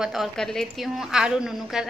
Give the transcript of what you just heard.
बहुत और कर लेती हूँ। आरू नुनू का।